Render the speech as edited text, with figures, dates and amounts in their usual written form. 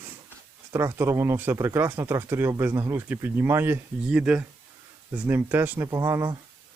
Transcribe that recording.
З трактором воно все прекрасно, трактор його без нагрузки піднімає, їде, з ним теж непогано.